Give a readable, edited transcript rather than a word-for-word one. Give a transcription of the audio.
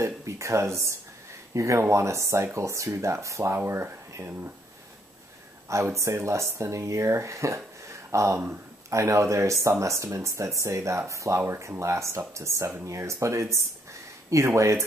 Because you're going to want to cycle through that flower in, I would say, less than a year. I know there's some estimates that say that flower can last up to 7 years, but it's either way, it's